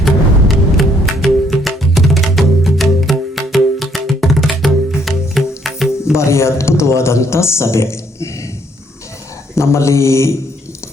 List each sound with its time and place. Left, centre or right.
0.0 s music: centre
6.1 s a man's voice: left
9.6 s speech: left